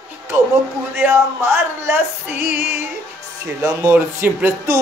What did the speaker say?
¿Cómo pude amarla así? Si el amor siempre estuvo.